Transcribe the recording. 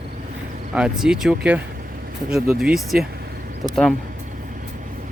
А ці тюки вже до 200, то там.